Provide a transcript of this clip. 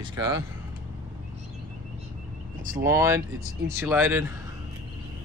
This car. It's lined, it's insulated.